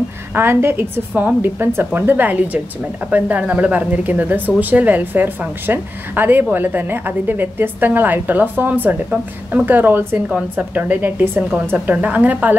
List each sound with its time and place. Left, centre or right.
0.3 s a woman's voice: right